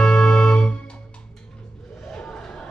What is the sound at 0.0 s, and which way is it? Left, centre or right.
Music, centre.